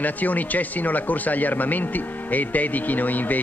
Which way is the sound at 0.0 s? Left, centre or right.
Left.